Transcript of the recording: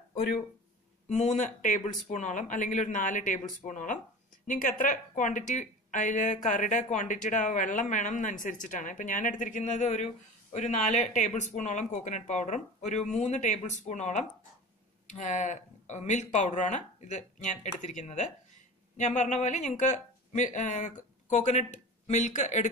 ഒരു 3 ടേബിൾ സ്പൂണോളം അല്ലെങ്കിൽ ഒരു 4 ടേബിൾ സ്പൂണോളം. നിങ്ങൾക്ക് എത്ര ക്വാണ്ടിറ്റി അതിൽ കറിയുടെ ക്വാണ്ടിറ്റിയുടെ ആ വെള്ളം വേണം എന്നനുസരിച്ചിട്ടാണ്. ഇപ്പം ഞാൻ എടുത്തിരിക്കുന്നത് ഒരു 4 ടേബിൾ സ്പൂണോളം കോക്കനട്ട് പൗഡറും ഒരു 3 ടേബിൾ സ്പൂണോളം മിൽക്ക് പൗഡറുമാണ് ഇത് ഞാൻ എടുത്തിരിക്കുന്നത്. ഞാൻ പറഞ്ഞ പോലെ നിങ്ങൾക്ക് കോക്കനട്ട് മിൽക്ക്.